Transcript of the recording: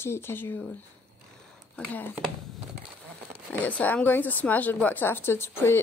Cajou. Okay, so I'm going to smash the box after to put it